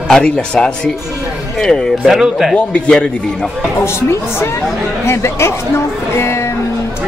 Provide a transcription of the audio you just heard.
A rilassarsi e bere un buon bicchiere di vino. Osmize hebben echt nog.